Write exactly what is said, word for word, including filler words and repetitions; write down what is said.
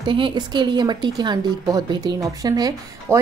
हैं। इसके लिए मिट्टी की हांडी एक बहुत बेहतरीन ऑप्शन है।